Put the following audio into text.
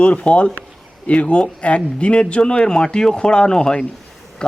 ফল। এগো একদিনের জন্য এর মাটিও খোঁড়ানো হয়নি।